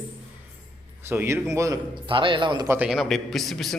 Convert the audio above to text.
So இருக்கும்போது தரையெல்லாம் வந்து பார்த்தீங்கன்னா அப்படியே பிசு பிசுன்னு.